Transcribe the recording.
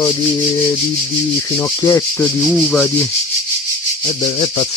Di finocchietto, di uva, di... È pazzesco.